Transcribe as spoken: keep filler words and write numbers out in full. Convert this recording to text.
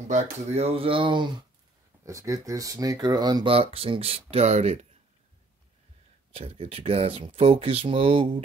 Back to the Ozone. Let's get this sneaker unboxing started. Try to get you guys some focus mode.